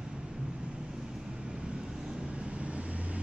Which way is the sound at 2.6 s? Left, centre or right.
Right.